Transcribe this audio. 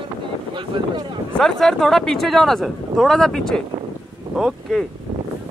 Sir sir थोड़ा पीछे जाओ ना सर, थोड़ा सा पीछे। ओके।